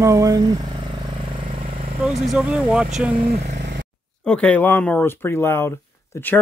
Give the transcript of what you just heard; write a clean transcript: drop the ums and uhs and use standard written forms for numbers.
Mowing. Rosie's over there watching. Okay, lawnmower was pretty loud. The